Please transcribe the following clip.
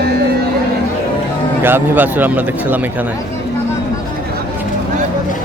গাভী বাছুর আমরা দেখছিলাম এখানে।